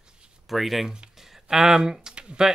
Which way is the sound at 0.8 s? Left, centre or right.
Centre.